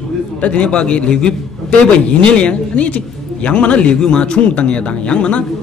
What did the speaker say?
ད་དེ་ནས་ཕར་གི་ལས་འགུལ་སྤེལ་བ་ཡིན་ནའི་ལ་ཡང་ཨ་ནི་ཅིག་ཡང་མིན་ན་ལས་འགུལ་མར་ཆུང་བཏང་ཡས་དང་ཡང་མིན་ན།